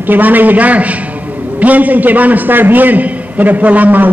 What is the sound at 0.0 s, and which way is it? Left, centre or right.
A man's voice, right.